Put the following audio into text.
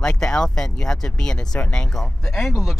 Like the elephant, you have to be at a certain angle. The angle looks